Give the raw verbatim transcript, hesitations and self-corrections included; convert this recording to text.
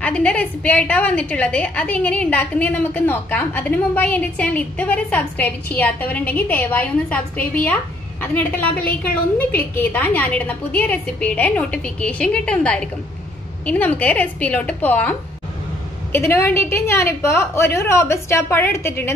അതിന്റെ റെസിപ്പി ആയിട്ടാണ് വന്നിട്ടുള്ളത്. അതെങ്ങനെ ഉണ്ടാക്കുന്നതെന്ന് നമുക്ക് നോക്കാം. അതിനു മുമ്പായി എന്റെ ചാനൽ ഇതുവരെ സബ്സ്ക്രൈബ് ചെയ്യാത്തവരുണ്ടെങ്കിൽ ദയവായി ഒന്ന് സബ്സ്ക്രൈബ് ചെയ്യുക. അതിനടുത്തുള്ള ബെല്ലൈക്കണിൽ ഒന്ന് ക്ലിക്ക് ചെയ്താൽ ഞാനിടുന്ന പുതിയ റെസിപ്പിയുടെ നോട്ടിഫിക്കേഷൻ കിട്ടുന്നതായിരിക്കും. ഇനി നമുക്ക് റെസിപ്പിയിലോട്ട് പോവാം. ഇതിനു വേണ്ടിയിട്ട് ഞാനിപ്പോൾ ഒരു റോബസ്റ്റ പഴം എടുത്തിട്ടുണ്ട്.